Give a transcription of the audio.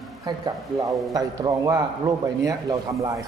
ให้กับเราไตร่ตรองว่าโลกใบนี้เราทำลาย